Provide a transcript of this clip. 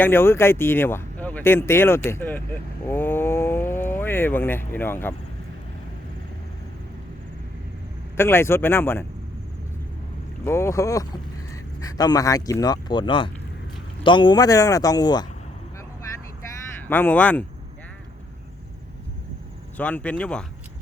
อย่างเดียวคือไก่ตีเนี่ยบ่เต้นเตะแล้วเตะ โอ้ยเบิ่งเนี่ยพี่น้องครับ ทั้งไลฟ์สดไปนำบ่นั่น โอ้โห ต้องมาหากินเนาะโพดเนาะ ตองอูมาเถิงล่ะตองอูอะ มาเมื่อวานนี่จ้า มาเมื่อวาน จ้า สอนเป็นอยู่บ่